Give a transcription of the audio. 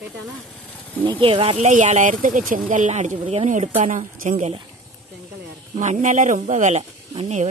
இன்னைக்கு வரல. 7000க்கு செங்கல்லாம் அடிச்சு பிடிக்கவனு எடுப்பானா செங்கலை? மண்ணெல்லாம் ரொம்ப விலை. மண் எவ்வளோ?